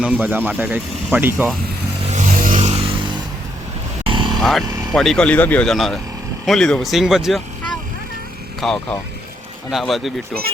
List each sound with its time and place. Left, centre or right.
0.0 s speech: centre
2.1 s vehicle: right
4.4 s speech: centre